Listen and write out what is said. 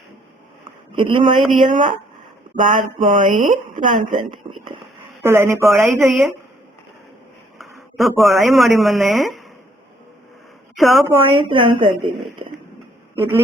કેટલી મળી રિયલમાં? 12.3 સેન્ટીમીટર. ચલો, એની પહોળાઈ જોઈએ તો પહોળાઈ મળી મને 6.3 સેન્ટીમીટર. કેટલી?